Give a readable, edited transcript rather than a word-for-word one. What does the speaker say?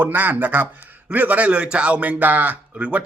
น่านนะครับ เลือกก็ได้เลยจะเอาแมงดาหรือว่า